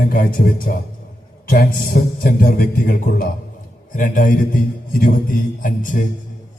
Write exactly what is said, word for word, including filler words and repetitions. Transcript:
കാഴ്ചവെച്ച ട്രാൻസ്ജെൻഡർ വ്യക്തികൾക്കുള്ള രണ്ടായിരത്തി ഇരുപത്തി അഞ്ച്.